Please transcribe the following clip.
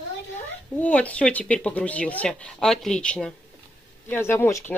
Вот, все, теперь погрузился. Отлично. Для замочки.